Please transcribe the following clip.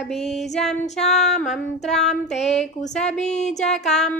बीजं श्यामं त्रां ते कुशबीजकम्।